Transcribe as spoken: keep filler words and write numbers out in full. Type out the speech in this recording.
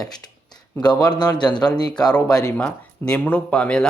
Next, governor જનરલની કારોબારીમાં નિમણૂક પામેલા.